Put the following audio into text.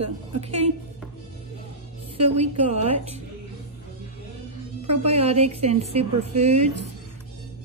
Okay, so we got probiotics and superfoods.